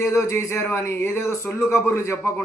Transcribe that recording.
ఏదో చేశారు అని ఏదేదో సొల్లు కబుర్లు చెప్పకుండా.